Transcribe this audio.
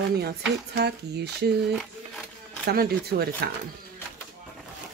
Me on TikTok, you should. So I'm gonna do two at a time.